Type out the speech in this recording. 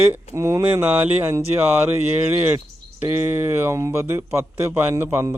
3 4 5 6 7 8 9 10 11 12.